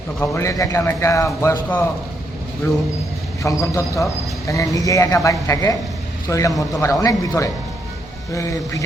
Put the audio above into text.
তো খবর নিয়ে দেখলাম একটা বয়স্ক লোক শঙ্কর দত্ত, তাই নিজেই একা বাড়ি থাকে, চইলাম মধ্যপাড়া অনেক ভিতরে। তো।